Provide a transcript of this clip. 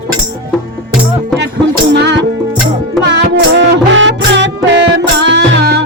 এখন তোমার মা থাকবে না।